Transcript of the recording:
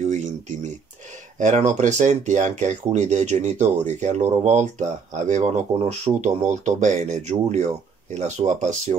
Più intimi. Erano presenti anche alcuni dei genitori che a loro volta avevano conosciuto molto bene Giulio e la sua passione.